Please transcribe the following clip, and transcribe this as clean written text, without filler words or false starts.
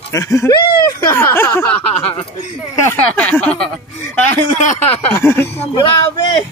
Grabe!